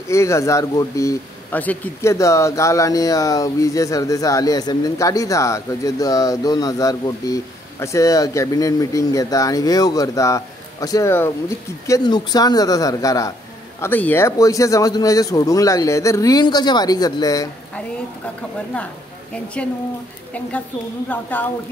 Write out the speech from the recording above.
1000 कोटी अशे कितके काल आनी विजय सरदेसाय आले असेंब्लीन काडीत आहा, खंयचे 2000 कोटी अशे कॅबिनेट मिटींग घेता आनी वेव करता, अशें म्हणजे कितकें नुकसाण जाता सरकाराक. आतां हे पयशे समज तुमी अशे सोडूंक लागले तर रीण कशें फारीक जातलें? अरे तुका खबर ना, हेंचे न्हू तांकां सोडून रावता.